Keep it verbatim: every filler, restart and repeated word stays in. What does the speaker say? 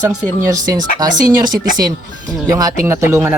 Isang senior, sin- ah, senior citizen yung ating natulungan.